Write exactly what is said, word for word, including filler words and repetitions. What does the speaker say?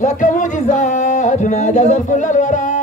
لك معجزات أعجزت كل الورى.